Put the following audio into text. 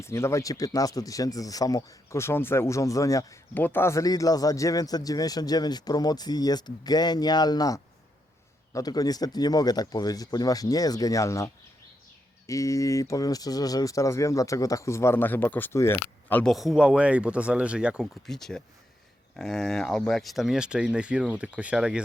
Nie dawajcie 15 tysięcy za samo koszące urządzenia, bo ta z Lidla za 999 w promocji jest genialna. No tylko niestety nie mogę tak powiedzieć, ponieważ nie jest genialna. I powiem szczerze, że już teraz wiem, dlaczego ta Husqvarna chyba kosztuje. Albo Huawei, bo to zależy, jaką kupicie. Albo jakiejś tam jeszcze innej firmy, bo tych kosiarek jest.